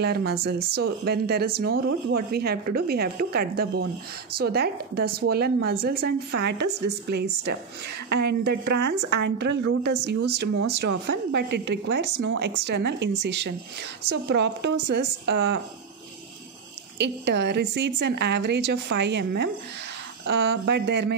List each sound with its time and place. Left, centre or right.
0.0 s speech: right
8.1 s a woman's voice: right
11.3 s a woman's voice: right
17.0 s a woman's voice: right